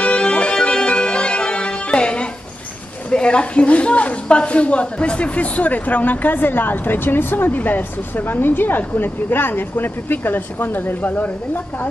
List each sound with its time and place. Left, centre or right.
0.0 s music: left
3.1 s a woman's voice: left